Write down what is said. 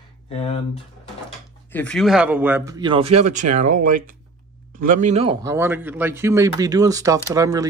And if you have a web, you know, if you have a channel, like, let me know. I want to, like, you may be doing stuff that I'm really